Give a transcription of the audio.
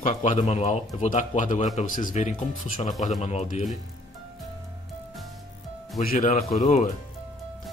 Com a corda manual, eu vou dar a corda agora para vocês verem como funciona a corda manual dele. Vou girando a coroa.